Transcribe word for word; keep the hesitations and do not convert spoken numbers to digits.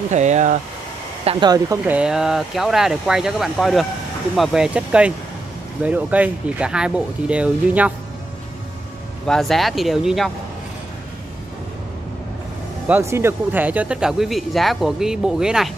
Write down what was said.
Thể tạm thời thì không thể kéo ra để quay cho các bạn coi được. Nhưng mà về chất cây, về độ cây thì cả hai bộ thì đều như nhau và giá thì đều như nhau. Vâng, xin được cụ thể cho tất cả quý vị giá của cái bộ ghế này.